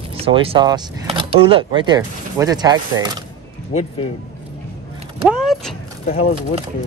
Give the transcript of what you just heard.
Soy sauce. Oh, look, right there. What does the tag say? Wood food. What? What the hell is wood food?